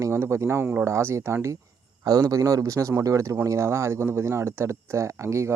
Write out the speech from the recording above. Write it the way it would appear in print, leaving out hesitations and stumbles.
நீங்கள் வந்து பார்த்தீங்கன்னா உங்களோட ஆசையை தாண்டி அது வந்து பார்த்தீங்கன்னா ஒரு பிஸ்னஸ் மோட்டிவ் எடுத்துகிட்டு போனீங்கன்னா தான் அதுக்கு வந்து பார்த்தீங்கன்னா அடுத்தடுத்த அங்கீகாரம்.